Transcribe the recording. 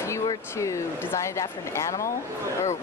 If you were to design it after an animal, or